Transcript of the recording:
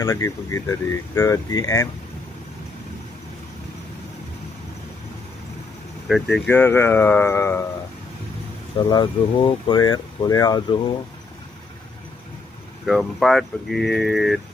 Lagi pergi tadi ke TM. Ketiga, salat zuhur, kuliah zuhur. Keempat pergi.